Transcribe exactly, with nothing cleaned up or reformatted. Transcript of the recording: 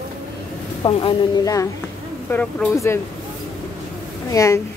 Pang ano nila. Pero frozen. Ayan.